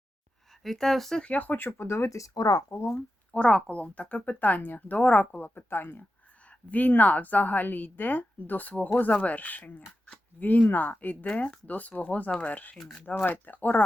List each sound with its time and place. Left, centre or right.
0.6 s speech: centre
1.2 s a woman's voice: left
1.8 s speech: left
3.3 s a woman's voice: left
6.5 s a woman's voice: left
13.2 s a woman's voice: left